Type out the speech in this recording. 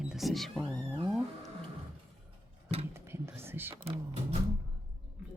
펜도 쓰시고, 화이트 펜도 쓰시고.